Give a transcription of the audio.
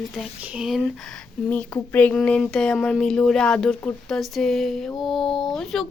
দেখেন Miku pregnant, তাই আমার মিলু ওরে আদর করতেছে। ও।